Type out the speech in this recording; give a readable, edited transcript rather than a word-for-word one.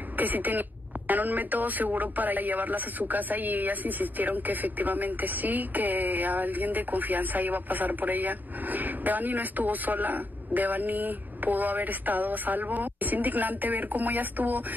Que si tenían un método seguro para llevarlas a su casa, y ellas insistieron que efectivamente sí, que alguien de confianza iba a pasar por ella. Debanhi no estuvo sola, Debanhi pudo haber estado a salvo. Es indignante ver cómo ella estuvo.